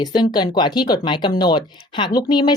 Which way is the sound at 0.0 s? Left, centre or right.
Centre.